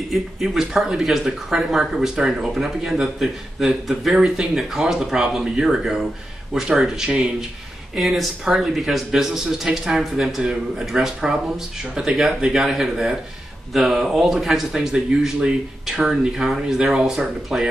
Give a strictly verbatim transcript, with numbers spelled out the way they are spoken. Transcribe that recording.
It, it was partly because the credit market was starting to open up again. The, the, the, the very thing that caused the problem a year ago was starting to change. And it's partly because businesses, takes time for them to address problems. Sure. But they got, they got ahead of that. The, all the kinds of things that usually turn the economies, they're all starting to play